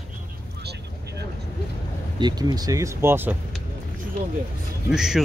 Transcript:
2008, баасы? 310. 300.